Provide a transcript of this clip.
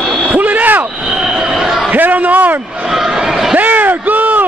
Pull it out. Head on the arm. There, good.